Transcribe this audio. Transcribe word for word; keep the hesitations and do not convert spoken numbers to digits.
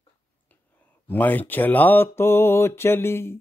मैं चला तो चली।